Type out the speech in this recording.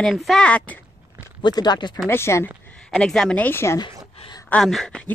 And in fact, with the doctor's permission and examination, you